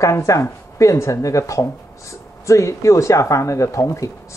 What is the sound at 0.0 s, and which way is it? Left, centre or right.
Speech, left.